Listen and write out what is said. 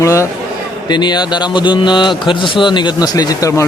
त्यांनी या दरामधून खर्चसुद्धा निघत नसल्याची तळमळ.